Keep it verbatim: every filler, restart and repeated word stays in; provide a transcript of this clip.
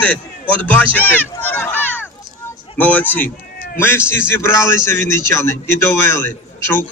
От бачите, молодці. Ми всі зібралися, вінничани, і довели, що